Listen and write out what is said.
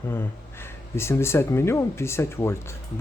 80 мільйон 50 вольт.